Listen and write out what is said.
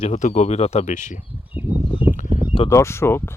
যেহেতু গভীরতা বেশি। তো দর্শক,